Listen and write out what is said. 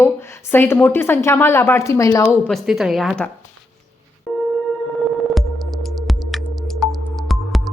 સહિત મોટી સંખ્યામાં લાભાર્થી મહિલાઓ ઉપસ્થિત રહ્યા હતા.